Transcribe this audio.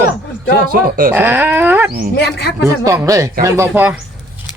โซ่โซ่เออโซ่ แม่นคัก ถูกต้องเลยแม่นบ่พอ